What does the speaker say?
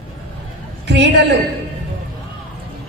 క్రీడలు.